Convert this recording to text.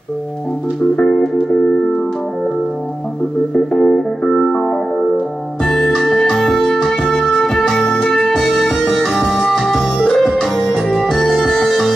(no speech)